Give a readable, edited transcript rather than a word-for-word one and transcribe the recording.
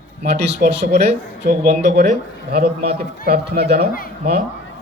মাটি স্পর্শ করে চোখ বন্ধ করে ভারত মাকে প্রার্থনা জানাও, মা।